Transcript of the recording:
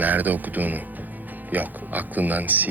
Nerede okuduğunu yok, aklından sil.